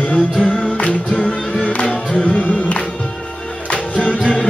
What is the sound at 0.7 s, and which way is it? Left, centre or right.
Music, left.